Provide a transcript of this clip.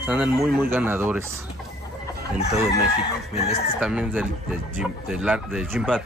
Andan muy, muy ganadores en todo México. Miren, este es también de Jim.